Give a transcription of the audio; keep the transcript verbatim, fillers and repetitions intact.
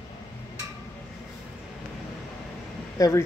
Everything.